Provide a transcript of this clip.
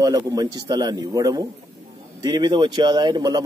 వాళ్ళకు మంచి స్థలాన్ని ఇవ్వడము, దీని మీద వచ్చే ఆదాయాన్ని మళ్ళీ.